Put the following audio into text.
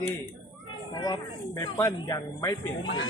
นี่ เพราะว่าเมเปิลยังไม่เปลี่ยนสี